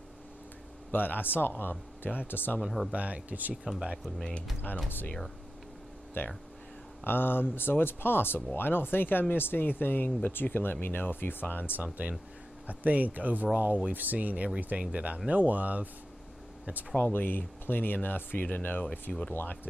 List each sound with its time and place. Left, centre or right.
0.9 s speech: left
2.6 s speech: centre
2.9 s speech: right
6.2 s speech: left
11.7 s speech: right
16.9 s speech: left
19.1 s speech: centre
19.4 s speech: left